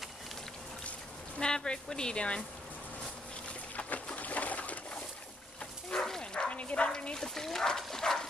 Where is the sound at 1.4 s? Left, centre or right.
Centre.